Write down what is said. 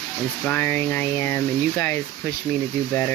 inspiring I am, and you guys push me to do better.